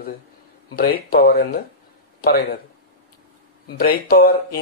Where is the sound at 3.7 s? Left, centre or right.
Left.